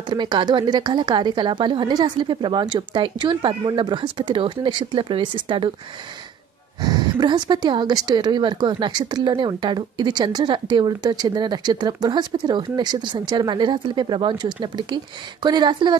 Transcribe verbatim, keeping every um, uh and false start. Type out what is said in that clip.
మాత్రమే కాదు, అన్ని రకాల కార్యకలాపాలు అన్ని రాశులపై ప్రభావం చూపుతాయి. జూన్ పదమూడున బృహస్పతి రోహిణి నక్షత్రంలో ప్రవేశిస్తాడు. బృహస్పతి ఆగస్టు ఇరవై వరకు నక్షత్రంలోనే ఉంటాడు. ఇది చంద్ర దేవుడితో చెందిన నక్షత్రం. బృహస్పతి రోహిణి నక్షత్ర సంచారం అన్ని రాశులపై ప్రభావం చూసినప్పటికీ కొన్ని రాశుల